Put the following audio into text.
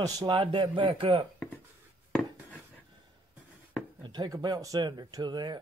Slide that back up and take a belt sander to that.